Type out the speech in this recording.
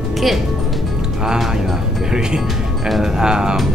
Kid. Ah, yeah, very.